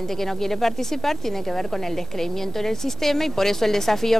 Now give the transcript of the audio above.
Que no quiere participar tiene que ver con el descreimiento en el sistema y por eso el desafío.